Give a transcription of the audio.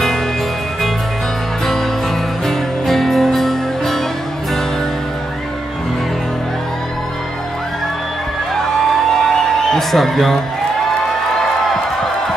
What's up, y'all?